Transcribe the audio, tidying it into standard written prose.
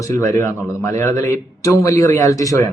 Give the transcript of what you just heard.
വരിക എന്നുള്ളത് മലയാളത്തിലെ ഏറ്റവും വലിയ റിയാലിറ്റി ഷോയാണ്.